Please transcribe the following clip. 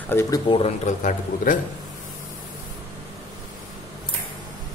அது எப்படி போடுறேன்றதை காட்டி கொடுக்குறேன்.